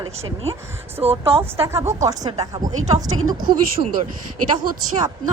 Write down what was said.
Collection নিয়ে। So tops দেখাবো, কটসেট দেখাবো। এই টপসটা কিন্তু খুবই সুন্দর। এটা হচ্ছে আপনার।